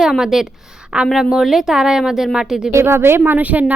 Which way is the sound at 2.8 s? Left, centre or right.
Right.